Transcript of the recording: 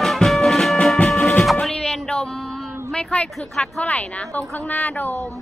บริเวณโดม ไม่ค่อยคึกคักเท่าไหร่นะ ตรงข้างหน้าโดม